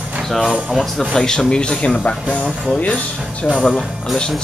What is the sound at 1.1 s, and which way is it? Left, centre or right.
Speech, centre.